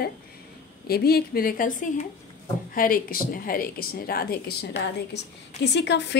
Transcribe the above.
ये भी एक मिरेकल से है। हरे कृष्ण हरे कृष्ण, राधे कृष्ण राधे कृष्ण। किसी का।